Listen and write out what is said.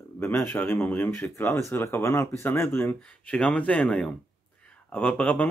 במאה שערים אומרים שכלל ישראל הכוונה על פי סנהדרין, שגם את זה אין היום. אבל ברבנות.